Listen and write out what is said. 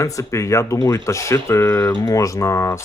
Принципі, я думаю, тащити можна.